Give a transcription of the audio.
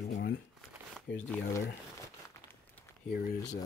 One. Here's the other. Here is